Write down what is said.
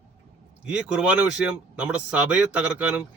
ഈ കുർബാന വിഷയം നമ്മുടെ സഭയെ തകർക്കാനും